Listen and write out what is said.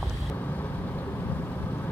(no speech)